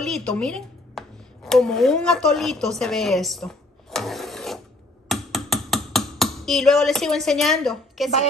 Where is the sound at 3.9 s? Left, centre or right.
Centre.